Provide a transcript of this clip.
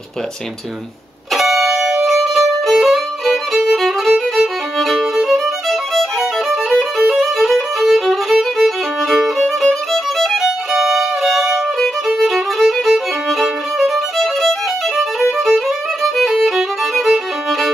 Let's play that same tune.